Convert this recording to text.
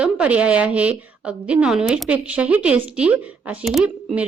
पर्याय आहे. अगदी नॉनव्हेजपेक्षाही टेस्टी अशी ही.